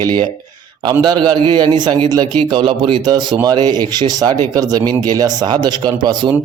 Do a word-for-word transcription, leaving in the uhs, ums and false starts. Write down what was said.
केली आहे. आमदार गाडगीळ यांनी सांगितलं की कवलापूर इथं सुमारे एकशे साठ एकर जमीन गेल्या सहा दशकांपासून.